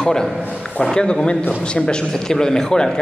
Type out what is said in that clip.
Mejora. Cualquier documento siempre es susceptible de mejora.